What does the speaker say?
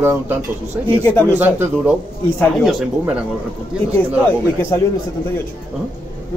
Duraron tanto sus series. Y que también Curiosamente duró y salió, años en Boomerang o repitiendo. Y que salió en el 78.